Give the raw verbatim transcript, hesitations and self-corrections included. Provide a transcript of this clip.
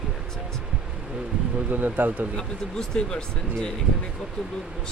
আচ্ছা আচ্ছা। বরগুনা তালতলি। আপনি তো বুঝতেই পারছেন যে এখানে কত লোক।